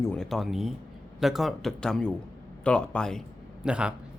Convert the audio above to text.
อยู่ในตอนนี้ แล้วก็จดจำอยู่ตลอดไปนะครับ